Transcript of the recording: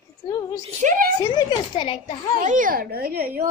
Seni de göstererek daha iyi. Hayır öyle yok.